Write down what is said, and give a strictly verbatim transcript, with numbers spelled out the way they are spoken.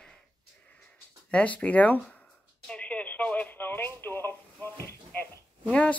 Hè, Spido? Als je zo even een link door op wat is Emmen. Ja.